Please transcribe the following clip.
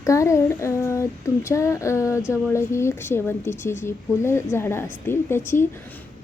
कारण तुमच्या जवळही शेवंतीची जी फुलं झाडं असतील त्याची.